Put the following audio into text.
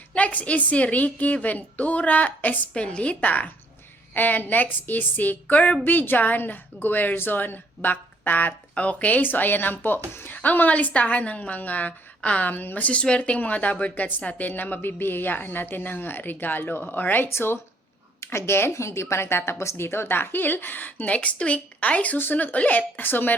Next is si Ricky Ventura Espelita. And next is si Kirby John Guerzon Baktat. Okay, so ayan ang po ang mga listahan ng mga masuswerteng mga Dabarkads natin na mabibiyayaan natin ng regalo. Alright, so again, hindi pa nagtatapos dito dahil next week ay susunod ulit. So, meron